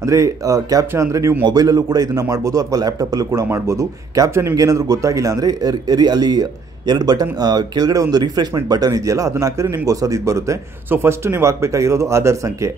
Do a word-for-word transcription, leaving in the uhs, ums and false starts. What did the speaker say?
ಅಂದರೆ ಕ್ಯಾಪ್ಚಾ ಅಂದರೆ ನೀವು ಮೊಬೈಲಲ್ಲೂ ಕೂಡ ಇದನ್ನು ಮಾಡ್ಬೋದು ಅಥವಾ ಲ್ಯಾಪ್ಟಾಪಲ್ಲೂ ಕೂಡ ಮಾಡ್ಬೋದು. ಕ್ಯಾಪ್ಚಾ ನಿಮ್ಗೆ ಏನಾದರೂ ಗೊತ್ತಾಗಿಲ್ಲ ಅಂದರೆ ಅಲ್ಲಿ ಎರಡು ಬಟನ್ ಕೆಳಗಡೆ ಒಂದು ರಿಫ್ರೆಶ್ಮೆಂಟ್ ಬಟನ್ ಇದೆಯಲ್ಲ, ಅದನ್ನ ಹಾಕಿದ್ರೆ ನಿಮ್ಗೆ ಹೊಸದು ಇದು ಬರುತ್ತೆ. ಸೊ ಫಸ್ಟ್ ನೀವು ಹಾಕಬೇಕಾಗಿರೋದು ಆಧಾರ್ ಸಂಖ್ಯೆ.